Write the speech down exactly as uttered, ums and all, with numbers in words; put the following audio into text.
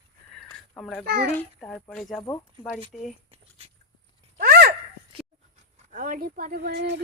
আমরা ঘুরি, তারপরে যাব বাড়িতে। আমাদের পাড়ে।